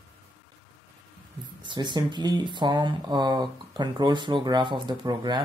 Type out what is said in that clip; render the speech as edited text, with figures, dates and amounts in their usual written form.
So we simply form a control flow graph of the program.